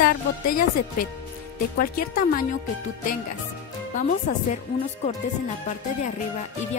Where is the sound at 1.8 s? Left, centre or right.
Left.